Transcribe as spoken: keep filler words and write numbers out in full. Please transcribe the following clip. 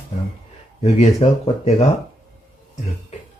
여기에서 꽃대가 이렇게.